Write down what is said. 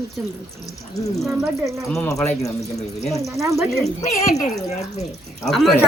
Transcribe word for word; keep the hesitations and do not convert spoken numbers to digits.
அம்மம்மா பழக்கணும் மிச்சம் பிடிக்கல. அம்மா.